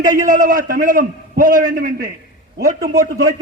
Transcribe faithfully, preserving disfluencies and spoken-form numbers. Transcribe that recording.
கையில் அல்லவா தமிழகம் போக வேண்டும் என்று ஓட்டும் போட்டு தொலைத்து.